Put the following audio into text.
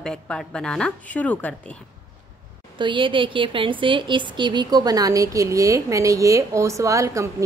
Back part बनाना शुरू करते हैं। तो ये देखिए फ्रेंड्स, इस कीवी को बनाने के लिए मैंने ये ओसवाल कंपनी।